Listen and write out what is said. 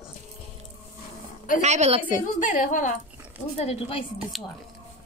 খাইবে লাগছে। রোজদারে হরা রোজদারে একটু পাইছি দিছো।